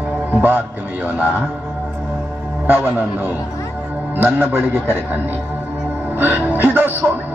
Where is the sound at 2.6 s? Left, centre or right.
Right.